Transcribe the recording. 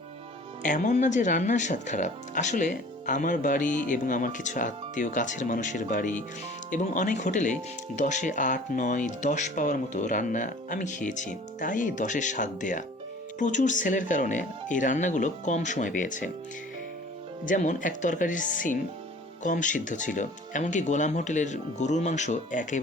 এমন না যে রান্নার স্বাদ খারাপ, আসলে আমার বাড়ি এবং আমার কিছু আত্মীয় কাছের মানুষের বাড়ি এবং অনেক হোটেলে 10-এ 8, 9, 10 পাওয়ার মতো রান্না আমি খেয়েছি, তাই এই 10-এ 7 দেয়া। প্রচুর সেলের কারণে এই রান্নাগুলো কম সময় পেয়েছে। যেমন এক তরকারির সিম কম সিদ্ধ ছিল, এমনকি গোলাম হোটেলের গরুর মাংস একেবারে।